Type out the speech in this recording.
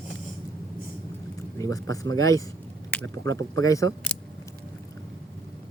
Liwas pasma guys. Lapok-lapok pa guys oh.